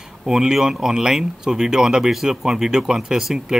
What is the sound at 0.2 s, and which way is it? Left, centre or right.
Speech, centre.